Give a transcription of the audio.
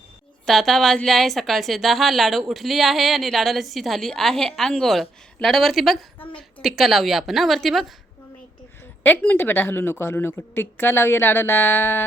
तर आता वाजले आहे सकाळचे 10. लाडू उठली आहे आणि लाडूची झाली आहे आंघोळ. लाडू, वरती बघ, टिक्का लावूया आपण. हा, वरती बघ. एक मिनिट बेटा, हलू नको, हलू नको. टिक्का लावूया लाडूला.